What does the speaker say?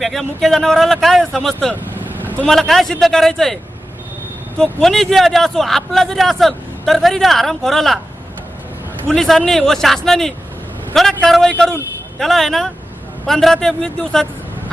या मुख्य जनावराला काय समजतं? तुम्हाला काय सिद्ध करायचं आहे? तो कोणी जे आधी असो, आपला जरी असेल तर तरी त्या हरामखोराला पोलिसांनी व शासनाने कडक कारवाई करून त्याला आहे ना 15 ते 20 दिवसात.